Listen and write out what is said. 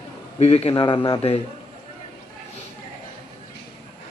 বিবেকে নাড়া না দেয়।